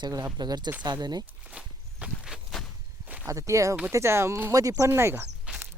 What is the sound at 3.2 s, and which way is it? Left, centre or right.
Speech, right.